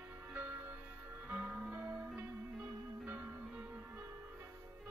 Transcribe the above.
(no speech)